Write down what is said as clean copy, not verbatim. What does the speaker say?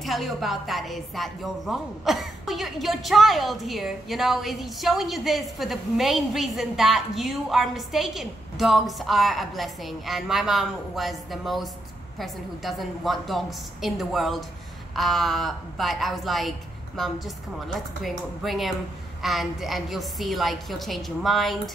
Tell you about that is that you're wrong. Your child here, you know, is showing you this for the main reason that you are mistaken. Dogs are a blessing, and my mom was the most person who doesn't want dogs in the world. But I was like, "Mom, just come on, let's bring him, and you'll see, like, he'll change your mind."